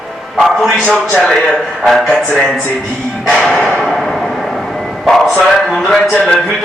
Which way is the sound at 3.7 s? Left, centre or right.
Centre.